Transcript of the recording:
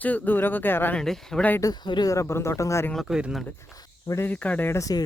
കുറച്ച് ദൂരമൊക്കെ കയറാനുണ്ട്. ഇവിടെ ആയിട്ട് ഒരു റബ്ബറും തോട്ടം കാര്യങ്ങളൊക്കെ വരുന്നുണ്ട്. ഇവിടെ ഒരു കടയുടെ.